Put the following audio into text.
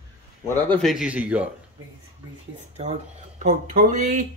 What other veggies have you got? We start potoli.